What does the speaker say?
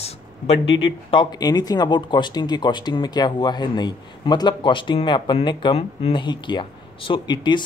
But did it talk anything about costing, की costing में क्या हुआ है? नहीं, मतलब कॉस्टिंग में अपन ने कम नहीं किया। So it is.